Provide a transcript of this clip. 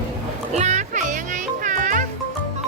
ลาไข่ยังไงคะ?